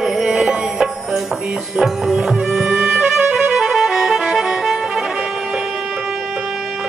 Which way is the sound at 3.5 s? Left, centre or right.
Centre.